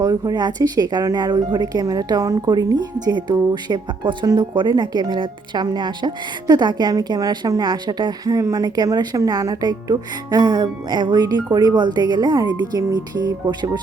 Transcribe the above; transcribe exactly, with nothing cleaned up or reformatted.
ওই ঘরে আছে, সেই কারণে আর ওই ঘরে ক্যামেরাটা অন করিনি, যেহেতু সে পছন্দ করে না ক্যামেরার সামনে আসা। তো তাকে আমি ক্যামেরার সামনে আসাটা, মানে ক্যামেরার সামনে আনাটা একটু অ্যাভয়েডই করি বলতে গেলে। আর এদিকে মিঠি বসে বসে।